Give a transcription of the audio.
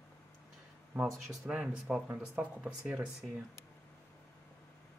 Мы осуществляем бесплатную доставку по всей России.